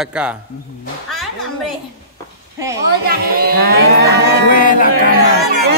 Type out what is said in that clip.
Acá. Ah, no, hombre. Oiga, Buena.